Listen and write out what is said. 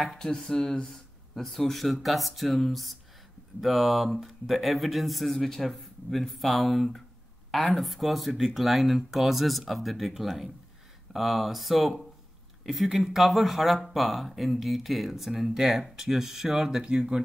Practices, the social customs, the evidences which have been found, and of course the decline and causes of the decline. So if you can cover Harappa in details and in depth, you're sure that you're going